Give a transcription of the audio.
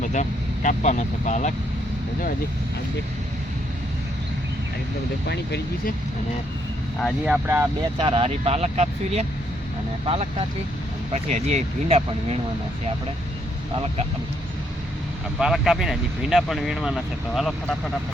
બધા કાપવાના છે પાલક. તો જો હજી આ રીતનું બધું પાણી ભરી ગયું છે અને હજી આપણે આ બે ચાર હારી પાલક કાપશું રહ્યા અને પાલક કાપી અને પછી હજી ભીંડા પણ વીણવાના છે આપણે. આ પાલક કાપીને હજી ભીંડા પણ વીણવાના છે. તો હાલો ફટાફટ આપણે.